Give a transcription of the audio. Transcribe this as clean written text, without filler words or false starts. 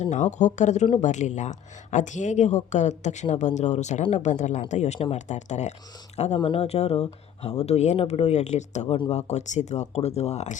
ನಾವು ಹೋಗಿ ಕರೆದ್ರೂ ಬರಲಿಲ್ಲ, ಅದು ಹೇಗೆ ಹೋಗಿ ಕರೆದ ತಕ್ಷಣ ಬಂದರು ಅವರು, ಸಡನ್ನಾಗಿ ಬಂದ್ರಲ್ಲ ಅಂತ ಯೋಚನೆ ಮಾಡ್ತಾ ಇರ್ತಾರೆ. ಆಗ ಮನೋಜ್ ಅವರು, ಹೌದು ಏನೋ ಬಿಡು, 2 ಲೀಟ್ರ್ ತೊಗೊಂಡ್ವಾ, ಕೊಚ್ಸಿದ್ವಾ, ಕುಡಿದ್ವಾ.